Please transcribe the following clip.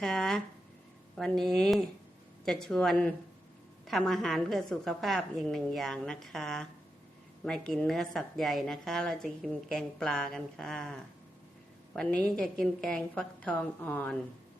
คะ วันนี้ จะชวน ทำอาหารเพื่อสุขภาพอีกหนึ่งอย่างนะคะ ไม่กินเนื้อสัตว์ใหญ่นะคะ เราจะกินแกงปลากันค่ะ วันนี้จะกินแกงฟักทองอ่อน